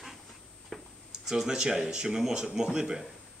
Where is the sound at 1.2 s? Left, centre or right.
Centre.